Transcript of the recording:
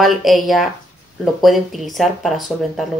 Ella lo puede utilizar para solventar los